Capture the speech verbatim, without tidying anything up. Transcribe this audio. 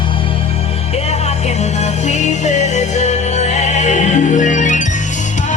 Yeah, I can love me better than.